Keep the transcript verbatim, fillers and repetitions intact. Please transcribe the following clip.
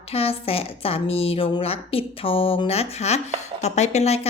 ท่าแซะจะมีลงรักปิดทองนะคะ ต่อไปเป็นรายการ